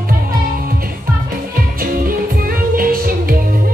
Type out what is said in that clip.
只愿在你身边。